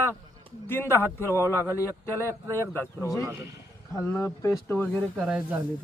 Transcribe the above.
तीनदा हात फिरवावं लागेल, एकट्याला एकदाच फिरवावं लागेल. खालनं पेस्ट वगैरे करायचं झाली.